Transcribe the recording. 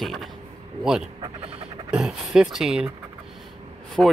1, 15, 14.